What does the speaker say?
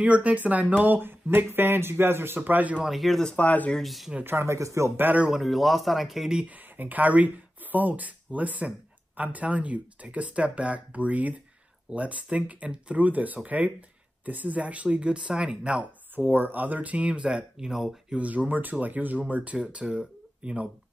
New York Knicks, and I know Knicks fans, you guys are surprised you want to hear this, Faiz, or you're just, trying to make us feel better when we lost out on KD and Kyrie. Folks, listen, I'm telling you, take a step back, breathe. Let's think and through this, okay? This is actually a good signing. Now, for other teams that, he was rumored to, you know,